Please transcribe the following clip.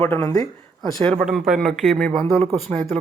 Button ఉంది. ఆ share button పైన నొక్కి మీ బంధువులకు, స్నేహితులకు.